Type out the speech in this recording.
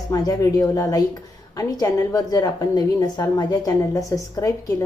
माझ्या व्हिडिओला लाईक आणि चॅनलवर जर आपण नवीन असाल, माझ्या चॅनलला सबस्क्राईब केलं.